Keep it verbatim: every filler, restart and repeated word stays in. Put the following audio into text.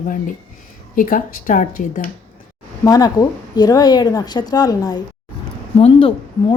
ఇవ్వండి. ఇక స్టార్ట్ చేద్దాం. మనకు ఇరవై ఏడు నక్షత్రాలు ఉన్నాయి. ముందు మూడు.